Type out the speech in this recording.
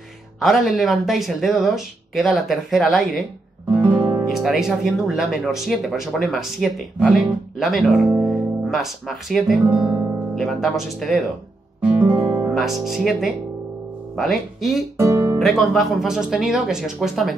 Ahora le levantáis el dedo 2, queda la tercera al aire, y estaréis haciendo un La menor 7, por eso pone más 7, ¿vale? La menor más más 7, levantamos este dedo, más 7, ¿vale? Y re con bajo en fa sostenido, que si os cuesta.